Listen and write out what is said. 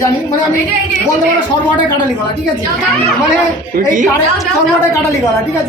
জানি, মানে আমি বলতে পারো সর্বহাটে কাটালি গলা, ঠিক আছে? মানে এই সর্বহাটে কাটালি গলা, ঠিক আছে?